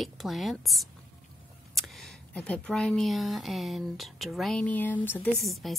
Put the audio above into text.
Big plants, a peperomia and geranium. So this is